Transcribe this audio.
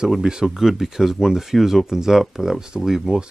That wouldn't be so good because when the fuse opens up, that would still leave most